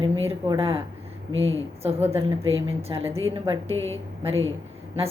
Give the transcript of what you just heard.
మీరు కూడా మీ సహోదరుని ప్రేమించాలి. దీన్ని బట్టి మరి నా.